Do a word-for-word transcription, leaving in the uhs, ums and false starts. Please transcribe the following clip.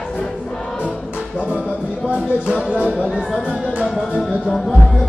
Come on, people on the track like a listen and you love and you jump on the